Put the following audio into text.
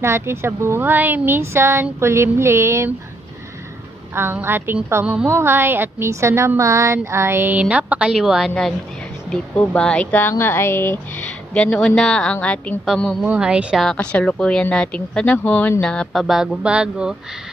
Natin sa buhay, minsan kulimlim ang ating pamumuhay at minsan naman ay napakaliwanag. Di po ba? Ika nga ay ganoon na ang ating pamumuhay sa kasalukuyan nating panahon na pabago-bago.